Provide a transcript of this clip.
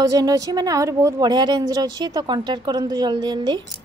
ଅଛି, ମାନେ ଆହୁରି ବହୁତ ବଢ଼ିଆ ରେଞ୍ଜରେ ଅଛି। ତ କଣ୍ଟାକ୍ଟ କରନ୍ତୁ ଜଲ୍ଦି ଜଲ୍ଦି।